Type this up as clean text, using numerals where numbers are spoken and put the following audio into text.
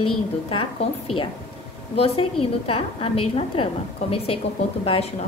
Lindo, tá? Confia. Vou seguindo, tá? A mesma trama. Comecei com ponto baixo.